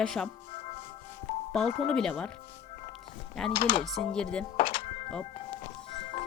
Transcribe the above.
Yaşam. Balkonu bile var. Yani gelirsin, girdin. Hop.